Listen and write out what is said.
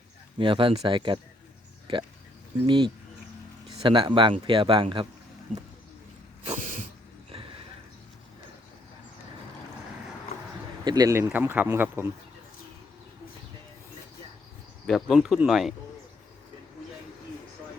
แม่พันธุ์สายกัด ก็มี ชนะบ้างแพ้บ้างครับ เฮ็ดเล่นๆขำๆครับผม แบบลงทุนหน่อย